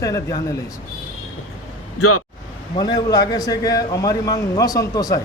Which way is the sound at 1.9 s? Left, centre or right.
Left.